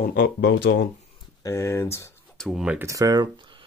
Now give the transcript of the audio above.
both on, and to make it fair,